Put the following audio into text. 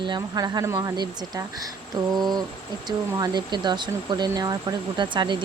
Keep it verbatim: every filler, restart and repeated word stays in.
হর হর মহাদেব যেটা, তো একটু মহাদেবকে দর্শন করে নেওয়ার পরে গোটা চারিদিক।